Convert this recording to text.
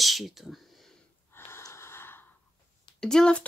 Защиту. Дело в